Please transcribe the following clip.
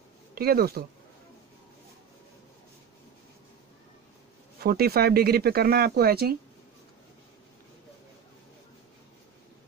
ठीक है दोस्तों, 45 डिग्री पे करना है आपको हैचिंग।